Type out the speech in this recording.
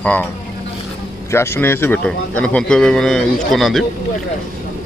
ହଁ, କ୍ୟାସ୍ଟା ନେଇ ଆସିବେ ବେଟର୍, କାହିଁକିନା ଫୋନ୍ପେ ଏବେ ମାନେ ୟୁଜ୍ କରୁନାହାନ୍ତି।